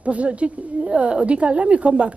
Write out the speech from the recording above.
Professor Odika, let me come back.